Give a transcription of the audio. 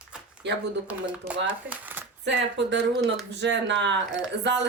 Я буду коментувати. Це подарунок вже на залишок.